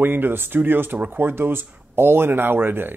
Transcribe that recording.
Going into the studios to record those all in an hour a day.